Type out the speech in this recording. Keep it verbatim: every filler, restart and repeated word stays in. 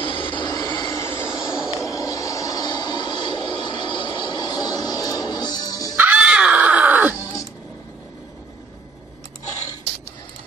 Ah!